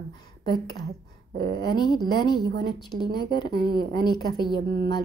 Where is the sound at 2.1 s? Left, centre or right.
Centre.